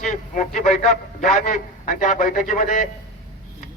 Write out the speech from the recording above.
मोठी बैठक घ्यावी आणि त्या बैठकीमध्ये.